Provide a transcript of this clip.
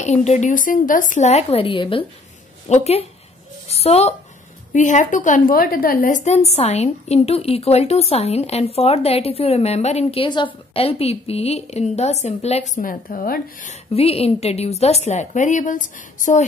Introducing the slack variable. Okay, so we have to convert the less than sign into equal to sign, and for that, if you remember, in case of LPP in the simplex method, we introduce the slack variables. So